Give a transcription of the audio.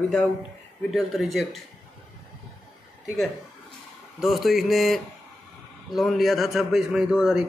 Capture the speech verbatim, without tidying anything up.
Without withdrawal reject. ठीक है दोस्तों, इसने लोन लिया था छब्बीस मई दो हज़ार।